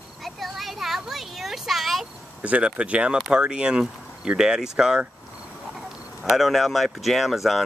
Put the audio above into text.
I feel like, how about you, Si? Is it a pajama party in your daddy's car? I don't have my pajamas on.